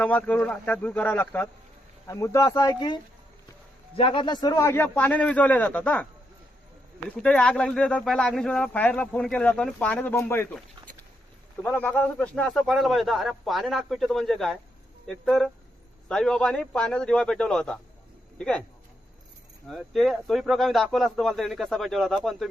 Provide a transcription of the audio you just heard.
संवाद करून त्या दूर कराव्या लागतात. आणि मुद्दा असा आहे की जगातल्या सर्व आगी या पाण्याने विझवल्या जातात. हा, म्हणजे कुठेही आग लागली तर पहिला अग्निशमनाला फायरला फोन केला जातो आणि पाण्याचा बंब येतो. तुम्हाला मागा असा प्रश्न असा पडायला पाहिजे होता, अरे पाण्याने आग पेटवतो म्हणजे काय? एकतर साईबाबांनी पाण्याचा दिवा पेटवला होता, ठीक आहे. ते तोही प्रकार मी दाखवला असता तुम्हाला त्यांनी कसा पेटवला होता, पण तो.